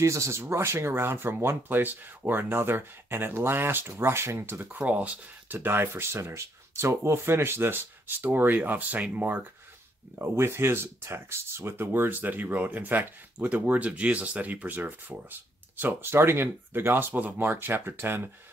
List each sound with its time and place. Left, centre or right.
0.0 s speech: right
10.1 s speech: right